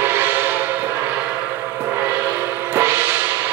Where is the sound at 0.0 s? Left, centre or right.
Right.